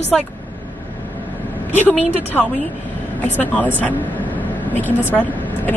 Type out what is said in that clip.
Just like, you mean to tell me I spent all this time making this bread and